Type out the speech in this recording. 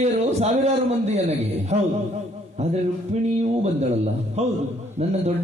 ಸಾವಿರಾರು ಮಂದಿ ನನಗೆ. ಹೌದು. ಆದ್ರೆ ರುಕ್ಮಿಣಿಯೂ ಬಂದಳಲ್ಲ. ಹೌದು. ನನ್ನ ದೊಡ್ಡ.